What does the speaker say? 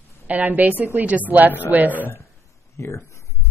And I'm basically just left with... Here.